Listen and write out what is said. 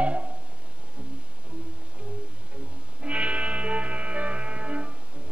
(no speech)